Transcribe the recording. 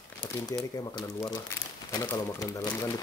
Tapi intinya ini kayak makanan luar lah. Karena kalau makanan dalam kan.